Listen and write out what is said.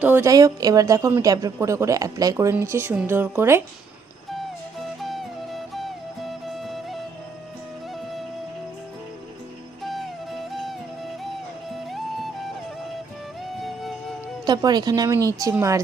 তো যাই হোক, এবার দেখো আমি ট্যাপ ট্যাপ করে করে অ্যাপ্লাই করে নিচ্ছি সুন্দর করে। তারপর এখানে আমি নিচ্ছি।